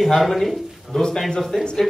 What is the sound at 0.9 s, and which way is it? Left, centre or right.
Speech, centre.